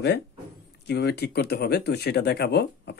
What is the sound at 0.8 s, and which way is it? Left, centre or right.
Speech, left.